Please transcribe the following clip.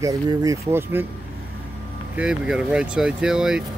Got a rear reinforcement. Okay, we got a right side taillight.